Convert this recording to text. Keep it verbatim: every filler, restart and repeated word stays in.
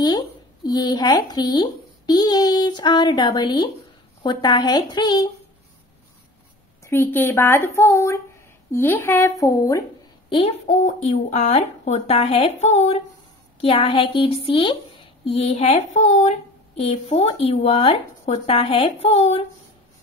ये ये है three, T H R double E होता है थ्री। थ्री के बाद फोर, ये है four, F O you are होता है फोर। क्या है किड्स ये? ये है four, F O you are होता है फोर।